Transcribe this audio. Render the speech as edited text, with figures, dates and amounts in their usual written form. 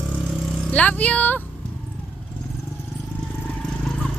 Love you.